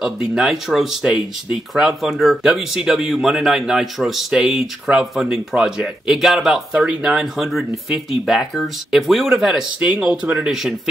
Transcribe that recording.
Of the Nitro stage, the crowdfunder WCW Monday Night Nitro stage crowdfunding project. It got about 3,950 backers. If we would have had a Sting Ultimate Edition